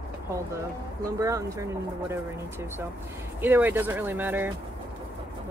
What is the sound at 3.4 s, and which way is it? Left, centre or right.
Speech, centre.